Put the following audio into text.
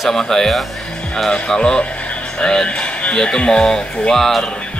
Sama saya kalau dia tuh mau keluar.